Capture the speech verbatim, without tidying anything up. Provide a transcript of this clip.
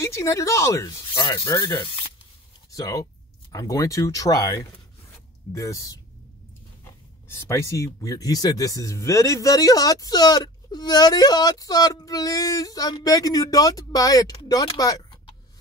eighteen hundred dollars. All right, very good. So I'm going to try this spicy weird. He said this is very, very hot, sir. Very hot, sir. Please, I'm begging you, don't buy it. Don't buy it.